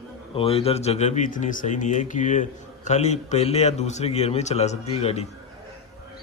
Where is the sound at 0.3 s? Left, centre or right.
Centre.